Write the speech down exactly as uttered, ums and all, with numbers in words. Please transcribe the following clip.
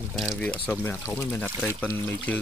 តែវាអត់សូវមានអាធំទេមានតែត្រីប៉ុនមេជើង។